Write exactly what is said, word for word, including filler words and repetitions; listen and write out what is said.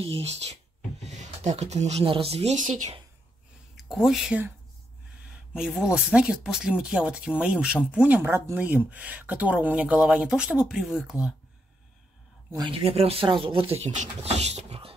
Есть. Так, это нужно развесить. Кофе. Мои волосы, знаете, вот после мытья вот этим моим шампунем родным, к которому у меня голова не то чтобы привыкла. Ой, я прям сразу вот этим.